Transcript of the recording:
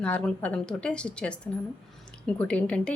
Normal పాదంతో stitch చేస్తున్నాను. ఇంకోటి ఏంటంటే